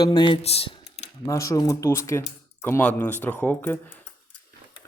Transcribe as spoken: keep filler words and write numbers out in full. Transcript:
Конець нашої мотузки, командної страховки.